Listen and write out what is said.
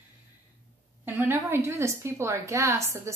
And whenever I do this, people are aghast that this